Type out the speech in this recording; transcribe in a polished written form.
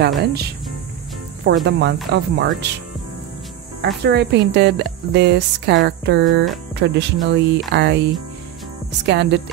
Challenge for the month of March. After I painted this character traditionally, I scanned it.